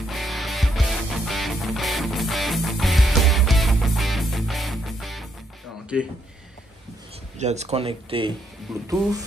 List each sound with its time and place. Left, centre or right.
0.0 s music: centre
7.3 s speech: right
8.7 s speech: centre